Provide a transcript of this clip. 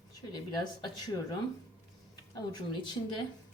Şöyle biraz açıyorum. Avucumun içinde.